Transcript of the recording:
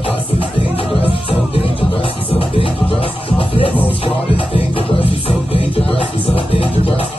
Dangerous, so dangerous, so dangerous. My Flipmode Squad is dangerous, so dangerous, so dangerous.